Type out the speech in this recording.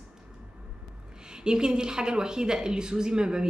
يمكن دي الحاجة الوحيدة اللي سوزي ما.